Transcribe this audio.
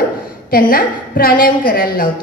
त्यांना प्राणायाम करायला लावतो.